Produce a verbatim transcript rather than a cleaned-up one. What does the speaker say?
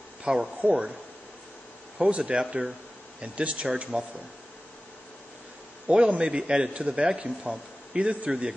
power cord, hose adapter, and discharge muffler. Oil may be added to the vacuum pump either through the